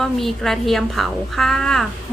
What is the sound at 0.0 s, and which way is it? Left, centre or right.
A woman's voice, centre.